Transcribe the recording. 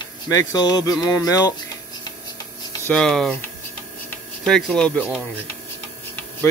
Makes a little bit more milk, so takes a little bit longer. But